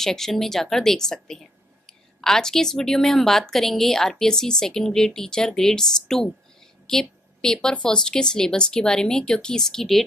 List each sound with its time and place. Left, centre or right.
0.0 s a woman's voice: centre